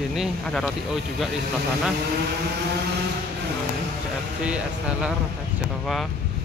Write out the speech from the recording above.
Ini ada roti O juga di sebelah sana. Nah, ini CFC, Esteller, Es Jawa.